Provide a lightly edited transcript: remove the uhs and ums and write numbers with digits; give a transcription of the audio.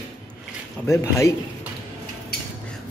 अबे भाई।